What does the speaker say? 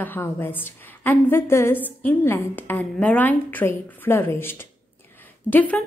Harvest, and with this, inland and marine trade flourished. Different